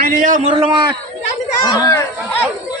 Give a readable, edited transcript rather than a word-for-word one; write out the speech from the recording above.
নিয়ে যাও মোরলা মাছ।